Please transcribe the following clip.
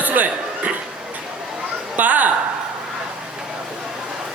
बसलोय. पहा.